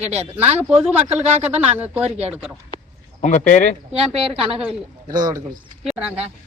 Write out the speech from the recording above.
கிடையாது. நாங்கள் பொது மக்களுக்காக தான் நாங்கள் கோரிக்கை எடுக்கிறோம். உங்க பேரு? என் பேர் கனகவல்லி.